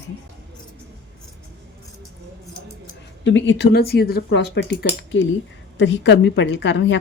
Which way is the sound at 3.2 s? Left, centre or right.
Left.